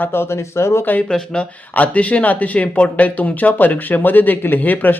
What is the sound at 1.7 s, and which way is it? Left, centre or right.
A man's voice, left.